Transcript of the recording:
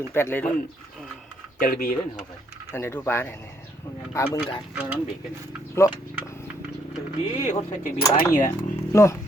แปดเลย มัน จระบีเลยเข้าไป นั่นเดี๋ยวดูปลาเนี่ย ปลาบึงกาฬ ตอนนั้นเบรกกัน เนาะ จระบีเขาใช้จระบีอะไรอย่างเงี้ย เนาะ